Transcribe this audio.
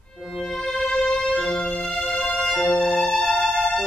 (no speech)